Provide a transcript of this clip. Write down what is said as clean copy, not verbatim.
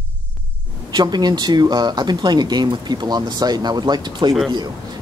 Jumping into, I've been playing a game with people on the site, and I would like to play with you.